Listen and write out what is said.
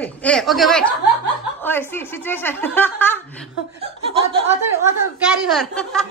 Eh, okay, wait. Oh, see, situation. Other carry her.